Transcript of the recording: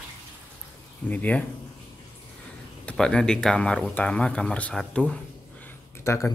Ini dia. Tepatnya di kamar utama, kamar 1. Kita akan